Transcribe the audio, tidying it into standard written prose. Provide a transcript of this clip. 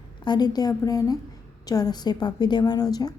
આ રીતે આપણે એને ચોરસ શેપ આપી દેવાનો છે.